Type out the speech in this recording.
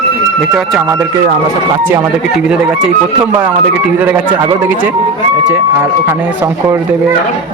দেখতে পাচ্ছ আমাদেরকে, আমরা সব খাচ্ছি, আমাদেরকে টিভিতে দেখাচ্ছে। এই প্রথমবার আমাদেরকে টিভিতে দেখাচ্ছে, আগেও দেখেছে। আর ওখানে শঙ্কর দেবের।